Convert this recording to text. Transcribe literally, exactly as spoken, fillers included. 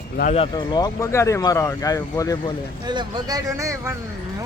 રાજા તો લોક બગાડી મારો ગાયો બોલે બોલે. એટલે બગાડ્યો નહીં પણ.